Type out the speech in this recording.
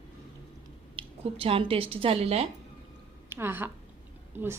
खूप छान टेस्टी झालेला आहे. आहा, मस्त.